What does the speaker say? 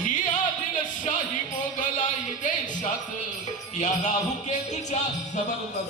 ही आदिलशाही मोगलाई देशात या राहू केतूच्या जबरदस्त.